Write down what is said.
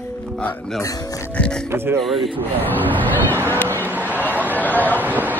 All right, no. It's here already too hot.